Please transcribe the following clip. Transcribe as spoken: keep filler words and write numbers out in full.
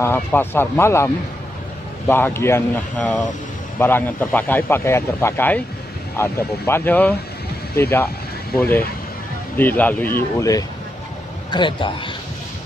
Pasar malam bahagian uh, barangan terpakai, pakaian terpakai ataupun bundle tidak boleh dilalui oleh kereta.